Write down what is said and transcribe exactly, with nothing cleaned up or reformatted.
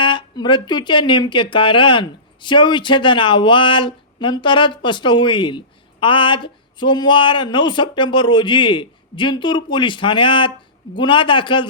मृत्यूचे नेमके कारण शवविच्छेदन अहवाल नंतरच स्पष्ट होईल. आज सोमवार नऊ सप्टेंबर रोजी जिंतूर पोलीस ठाण्यात गुन्हा दाखल.